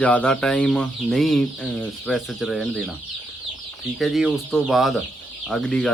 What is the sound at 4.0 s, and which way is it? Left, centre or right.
Speech, centre.